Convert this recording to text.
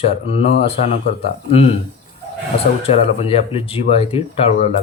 उच्चार न असा न करता असा उच्चार आला म्हणजे आपली जीभ आहे ती टाळूला लागली.